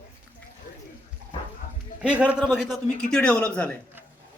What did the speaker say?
हे घर तर बघितलं तुम्ही, किती डेव्हलप झालंय.